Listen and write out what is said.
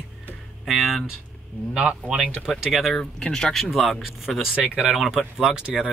And not wanting to put together construction vlogs for the sake that I don't want to put vlogs together.